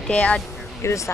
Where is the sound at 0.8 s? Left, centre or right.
Left.